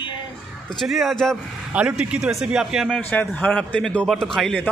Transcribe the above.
तो चलिए आज आप आलू टिक्की तो वैसे भी आपके यहाँ मैं शायद हर हफ्ते में 2 बार तो खा ही लेता हूँ।